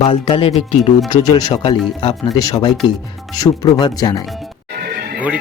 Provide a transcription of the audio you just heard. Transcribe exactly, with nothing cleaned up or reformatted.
বালতালের একটি রৌদ্রোজ্জ্বল সকালে আপনাদের সবাইকে সুপ্রভাত জানাই। ঘড়ি।